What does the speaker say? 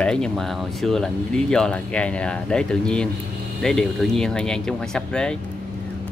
Rễ nhưng mà hồi xưa là lý do là cây này là đế tự nhiên, đế đều tự nhiên thôi nha, chứ không phải sắp rễ.